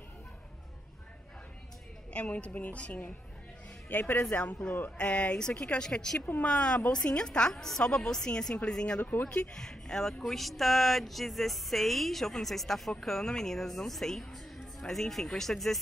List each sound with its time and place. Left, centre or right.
2.1 s a woman's voice: left
9.0 s speech: left
9.3 s a woman's voice: left; by 15.8 s centre